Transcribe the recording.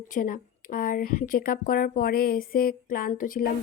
উঠছে না। আর check up করার পরে এসে ক্লান্ত ছিলাম।